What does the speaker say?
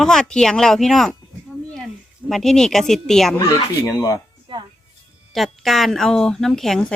มาฮอดเถียงแล้วพี่น้อง มาที่นี่ก็สิเตรียม เล็กปีกันบ่ จัดการเอาน้ำแข็งใส่